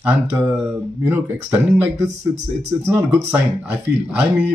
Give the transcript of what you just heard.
And, you know, extending like this, it's not a good sign, I feel.